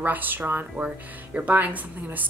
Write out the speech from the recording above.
Restaurant or you're buying something in a